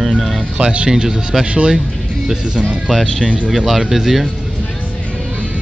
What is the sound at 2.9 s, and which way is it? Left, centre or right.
Speech, centre.